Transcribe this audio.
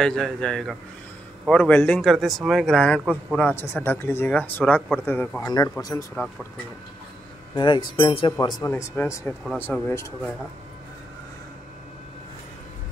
जाएगा। और वेल्डिंग करते समय ग्रेनाइट को पूरा अच्छा से ढक लीजिएगा, सुराख पड़ते देखो 100% सुराख पड़ते हैं। मेरा एक्सपीरियंस है, पर्सनल एक्सपीरियंस है, थोड़ा सा वेस्ट हो गया।